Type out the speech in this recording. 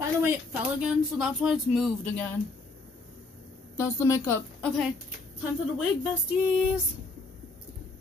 By the way, it fell again, so that's why it's moved again. That's the makeup. Okay, time for the wig, besties.